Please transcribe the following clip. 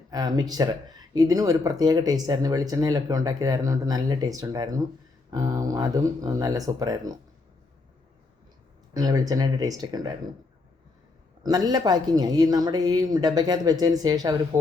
Mixer. ഇതിനും ഒരു പ്രത്യേക ടേസ്റ്റായിരുന്നു. വെളിച്ചെണ്ണയിലൊക്കെ ഉണ്ടാക്കിയതായിരുന്നുകൊണ്ട് നല്ല ടേസ്റ്റ് ഉണ്ടായിരുന്നു. അതും നല്ല സൂപ്പറായിരുന്നു. നല്ല വെളിച്ചെണ്ണയുടെ ടേസ്റ്റൊക്കെ ഉണ്ടായിരുന്നു. നല്ല പാക്കിങ്ങാണ്. ഈ നമ്മുടെ ഈ ഡബയ്ക്കകത്ത് വെച്ചതിന് ശേഷം അവർ.